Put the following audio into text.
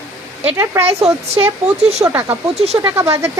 এটার প্রাইস হচ্ছে 2500 টাকা। 2500 টাকা বাজেট।